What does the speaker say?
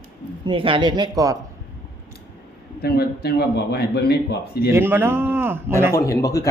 นี่ค่ะ เลขในกรอบ จังว่าบอกว่าให้เบิ่งในกรอบสี่เหลี่ยม เห็นบ่น้อ แต่ละคนเห็นบ่คือกัน